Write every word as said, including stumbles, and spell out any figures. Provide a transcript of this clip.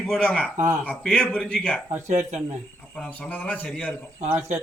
போடுவாங்க. ஆ. அப்பயே புரிஞ்சுக்க. ஆ, சரி சாமி. அப்ப நான் சொன்னதெல்லாம் சரியா இருக்கும். ஆ, சரி.